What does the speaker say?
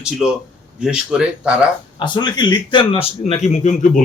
ছিল, বিশেষ করে তারা। আসলে কি লিখতেন নাকি মুখে মুখে?